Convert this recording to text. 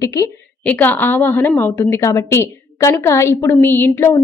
ఇంటికి ఇక ఆవాహనం అవుతుంది కాబట్టి. కనుక ఇప్పుడు మీ ఇంట్లో ఉన్న